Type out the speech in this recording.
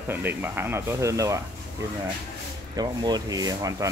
Khẳng định bảo hãng nào tốt hơn đâu ạ. Nhưng mà các bác mua thì hoàn toàn.